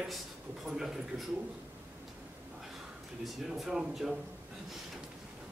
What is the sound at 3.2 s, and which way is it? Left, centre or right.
Speech, centre.